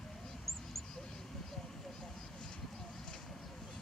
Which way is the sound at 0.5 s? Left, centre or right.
Centre.